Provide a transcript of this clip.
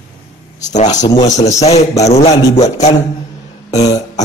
Setelah semua selesai, barulah dibuatkan.